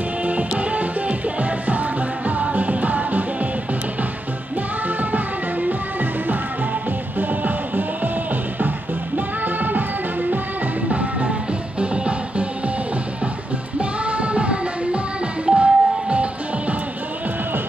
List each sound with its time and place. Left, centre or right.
0.2 s music: right
4.8 s music: right
10.9 s music: right
13.7 s music: right